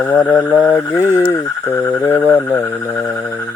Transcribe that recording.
আমার লাগি তোরে বানাই নাই।